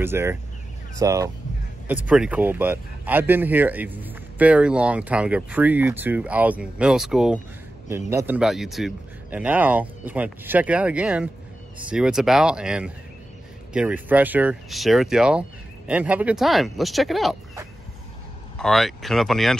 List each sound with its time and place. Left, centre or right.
0.0 s speech: centre